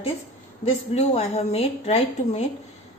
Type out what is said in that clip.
Is this blue I have made, tried to make.